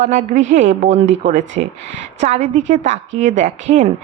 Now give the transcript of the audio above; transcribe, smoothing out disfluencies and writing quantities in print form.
গৃহে বন্দি করেছে। চারিদিকে তাকিয়ে দেখেন।